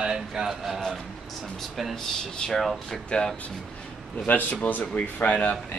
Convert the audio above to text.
I got some spinach that Cheryl picked up, some the vegetables that we fried up,